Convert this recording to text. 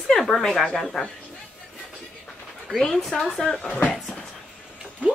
It's gonna burn my garganta. Green salsa or red salsa?